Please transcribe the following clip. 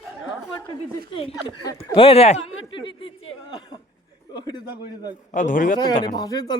ওই রে। ও ধরিবে তো তখন।